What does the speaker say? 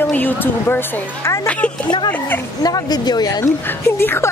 Yung YouTubers eh. Ah, naka-video yan? Hindi ko.